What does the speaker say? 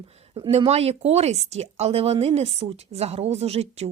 Немає користі, але вони несуть загрозу життю.